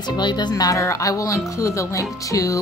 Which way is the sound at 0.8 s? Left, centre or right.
Left.